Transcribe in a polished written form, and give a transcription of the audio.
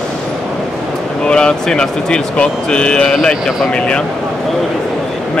Våra senaste tillskott i Leica-familjen.